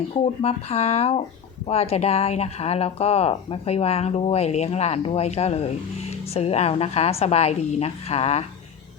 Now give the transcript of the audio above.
ขูดมะพร้าวว่าจะได้นะคะ แล้วก็ไม่ค่อยว่างด้วยเลี้ยงหลานด้วยก็เลย ซื้อเอานะคะ สบายดีนะคะ